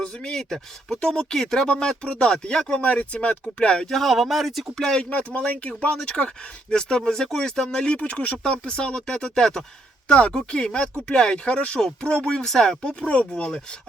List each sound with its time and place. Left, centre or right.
0.0 s speech: centre
3.8 s speech: centre
4.8 s speech: centre
12.8 s speech: centre